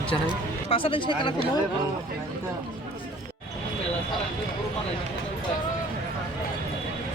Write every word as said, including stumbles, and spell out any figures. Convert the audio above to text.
Chanai. Pasar sai kala kumo.